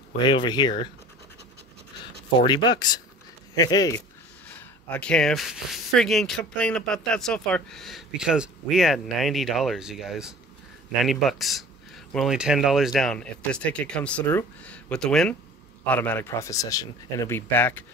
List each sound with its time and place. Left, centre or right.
0.2 s speech: centre
2.4 s speech: centre